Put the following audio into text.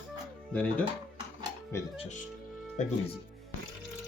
দেন এটা, এই যে শেষ, একদম ইজি।